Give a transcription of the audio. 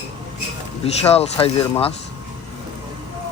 বিশাল সাইজের মাছ।